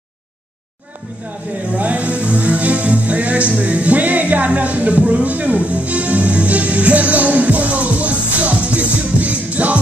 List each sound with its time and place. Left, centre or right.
1.7 s music: right